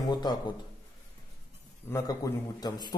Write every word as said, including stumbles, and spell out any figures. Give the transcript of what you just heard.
Вот так вот на какой-нибудь там стол.